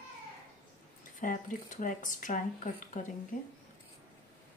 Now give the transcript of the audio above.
Fabric थोड़ा extra ही cut करेंगे।